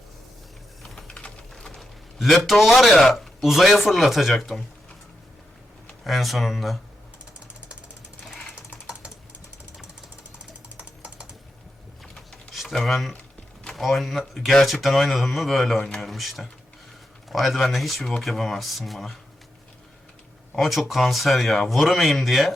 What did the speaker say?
Laptop var ya, uzaya fırlatacaktım. En sonunda. İşte ben gerçekten oynadım mı böyle oynuyorum işte. O eldivenle hiçbir bok yapamazsın bana. Ama çok kanser ya. Vurmayayım diye.